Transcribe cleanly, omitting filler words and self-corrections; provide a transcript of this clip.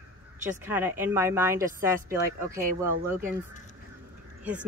Just kind of in my mind assess, be like, okay, well, Logan's, his